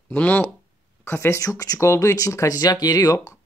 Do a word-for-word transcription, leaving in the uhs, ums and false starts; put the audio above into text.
Bunu kafes çok küçük olduğu için kaçacak yeri yok.